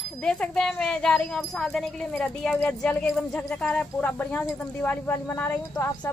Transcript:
देख सकते हैं मैं जा रही हूँ अब सांस देने के लिए। मेरा दिया हुआ जल के एकदम झकझका रहा है पूरा बढ़िया से, एकदम दिवाली वाली मना रही हूँ। तो आप सब।